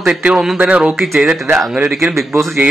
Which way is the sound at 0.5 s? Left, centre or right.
Right.